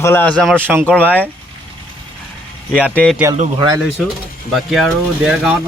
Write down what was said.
এইফালে আছে আমাৰ শংকৰ ভাই। ইয়াতে তেলটো ভৰাই লৈছোঁ। বাকী আৰু দেৰগাঁৱত।